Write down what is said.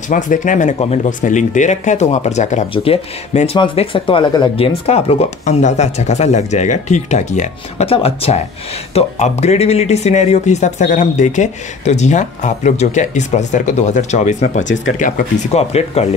Benchmarks देखना है, मैंने कमेंट बॉक्स में लिंक दे रखा है, तो वहाँ पर जाकर आप जो कि बेंचमार्क्स देख सकते हो अलग अलग गेम्स का, आप लोगों को अंदाज़ा अच्छा खासा लग जाएगा, ठीक ठाक ही है, मतलब अच्छा है। तो अपग्रेडेबिलिटी सिनेरियो के हिसाब से अगर हम देखें तो जी हाँ, आप लोग जो क्या इस प्रोसेसर को 2024 में परचेज करके आपका पीसी को अपग्रेड कर ले।